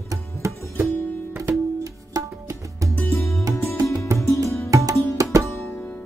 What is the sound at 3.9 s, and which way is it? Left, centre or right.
Music, right.